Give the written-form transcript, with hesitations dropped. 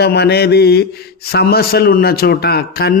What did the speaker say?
అనేది సమస్యలు ఉన్న చోట.